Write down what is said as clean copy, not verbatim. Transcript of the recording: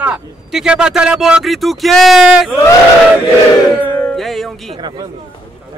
Quem quer batalha boa, grita o quê? Sangue! E aí, Yongui? Gravando?